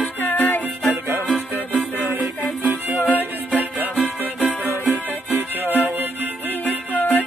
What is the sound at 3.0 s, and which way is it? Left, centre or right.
Music, left.